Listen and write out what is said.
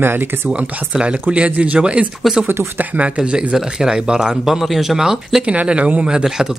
ما عليك سوى أن تحصل على كل هذه الجوائز، وسوف تفتح معك الجائزة الأخيرة عبارة عن banner يا جماعة. لكن على العموم هذا الحدث.